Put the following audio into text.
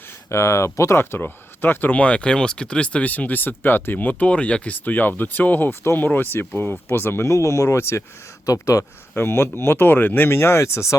По трактору. Трактор має КМовський 385 мотор, як і стояв до цього в тому році, в позаминулому році. Тобто мотори не міняються.